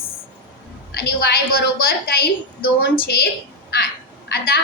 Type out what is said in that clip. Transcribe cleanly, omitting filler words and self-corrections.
आणि वाय बरोबर काय? 2/8. आता.